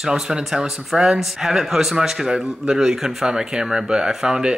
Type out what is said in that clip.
So now I'm spending time with some friends. I haven't posted much because I literally couldn't find my camera, but I found it.